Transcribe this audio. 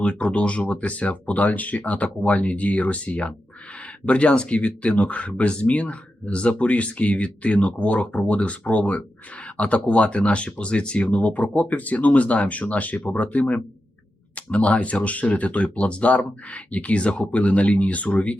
Будуть продовжуватися в подальші атакувальні дії росіян. Бердянський відтинок без змін. Запорізький відтинок: ворог проводив спроби атакувати наші позиції в Новопрокопівці. Ну, ми знаємо, що наші побратими намагаються розширити той плацдарм, який захопили на лінії Суровікіна.